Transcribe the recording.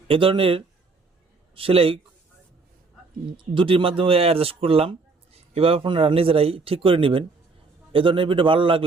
এ ধরনের সেলাই দুটির মাধ্যমে অ্যাডজাস্ট করলাম। এভাবে আপনারা নিজেরাই ঠিক করে নেবেন। এ ধরনের ভিডিও ভালো লাগলে।